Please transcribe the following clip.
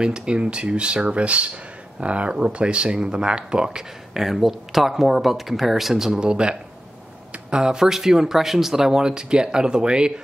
Went into service, replacing the MacBook. And we'll talk more about the comparisons in a little bit. First few impressions that I wanted to get out of the way.